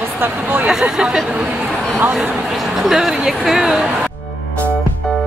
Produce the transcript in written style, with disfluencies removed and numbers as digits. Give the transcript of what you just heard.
Tak to bylo jeden, ale druhý. Ale Dobrý, děkuju.